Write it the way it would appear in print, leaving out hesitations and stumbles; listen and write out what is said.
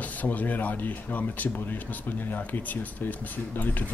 Samozřejmě rádi, že máme 3 body, jsme splnili nějaký cíl, který jsme si dali před.